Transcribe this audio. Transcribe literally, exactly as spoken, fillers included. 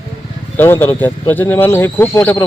कळवण तालुक्यात पर्जन्यमान हे खूप मोठ्या प्रमाणात.